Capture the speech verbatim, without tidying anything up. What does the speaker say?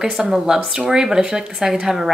On the love story, but I feel like the second time around